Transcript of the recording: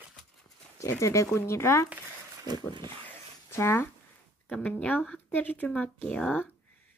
제 드래곤이랑 드래곤이랑. 자, 잠깐만요. 확대를 좀 할게요.